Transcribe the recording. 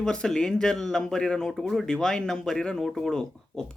Universal angel number ಇರೋ ನೋಟುಗಳು, divine number ಇರೋ ನೋಟುಗಳು.